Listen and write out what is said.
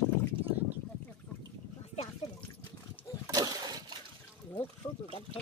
আস্তে আস্তে। মুখ খুব।